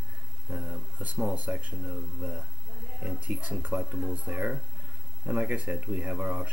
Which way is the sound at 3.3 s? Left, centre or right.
Right.